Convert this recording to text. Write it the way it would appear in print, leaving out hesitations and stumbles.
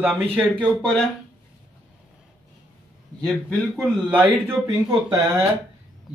बादामी shade के ऊपर है। ये बिल्कुल लाइट जो पिंक होता है।